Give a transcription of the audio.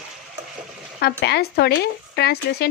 अब प्याज थोड़ी ट्रांसलूसेंट।